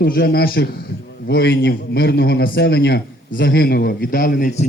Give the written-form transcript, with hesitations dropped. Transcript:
Вже наших воїнів, мирного населення загинуло, віддали на ці.